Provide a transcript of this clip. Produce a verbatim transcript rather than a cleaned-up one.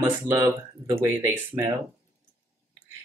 Must love the way they smell.